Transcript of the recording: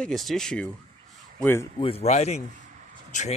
Biggest issue with riding